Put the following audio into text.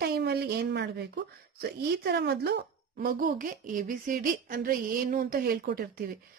ಟೈಮಲ್ಲಿ ಏನ್ ಮಾಡಬೇಕು? ಸೊ ಈ ತರ ಮೊದಲು ಮಗುಗೆ ABCD ಅಂದ್ರೆ ಏನು ಅಂತ ಹೇಳ್ಕೊಟ್ಟಿರ್ತೀವಿ.